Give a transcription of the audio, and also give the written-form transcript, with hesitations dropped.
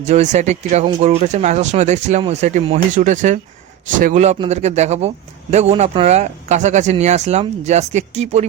যে ওই সাইডে কীরকম গরু উঠেছে। আমি আসার সময় দেখছিলাম ওই সাইডে মহিষ উঠেছে, সেগুলো আপনাদেরকে দেখাবো। দেখুন আপনারা কাছাকাছি নিয়ে আসলাম যে আজকে কী।